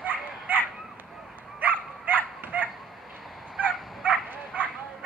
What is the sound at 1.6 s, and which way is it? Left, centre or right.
Dog, right.